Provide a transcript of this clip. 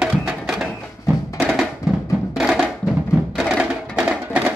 (no speech)